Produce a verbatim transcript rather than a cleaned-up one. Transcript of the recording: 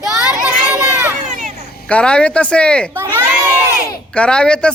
करावे तसे, करावे तसे.